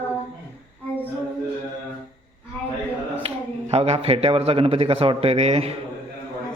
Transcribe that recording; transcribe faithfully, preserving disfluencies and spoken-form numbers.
अजून आहेत भरपूर सारे. हा बघा, हा फेट्यावरचा गणपती कसा वाटतोय रे?